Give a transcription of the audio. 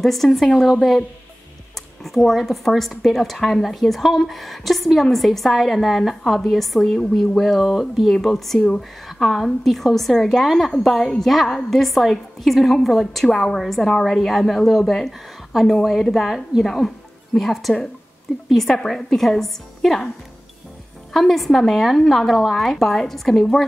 Distancing a little bit for the first bit of time that he is home, just to be on the safe side, and then obviously we will be able to be closer again. But yeah, this, like, he's been home for like 2 hours and already I'm a little bit annoyed that, you know, we have to be separate because, you know, I miss my man, not gonna lie, but it's gonna be worth